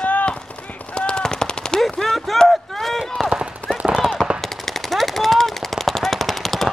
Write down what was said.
T2, turret 3! 6-1!